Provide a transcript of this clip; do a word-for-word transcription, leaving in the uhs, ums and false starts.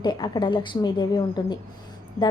అక్కడ లక్ష్మీదేవి ఉంటుంది.